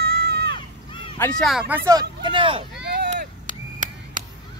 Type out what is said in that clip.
Alisha masuk, kena.